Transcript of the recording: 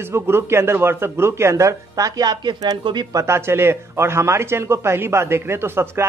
Facebook group के अंदर, WhatsApp group के अंदर, ताकि आपके फ्रेंड को भी पता चले। और हमारे चैनल को पहली बार देख रहे हैं तो सब्सक्राइब।